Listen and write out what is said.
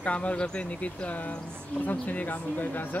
कामहरू गर्दै निकै प्रथम श्रेणीको कामहरू गरिरहेछ।